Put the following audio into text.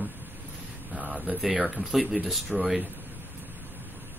That they are completely destroyed.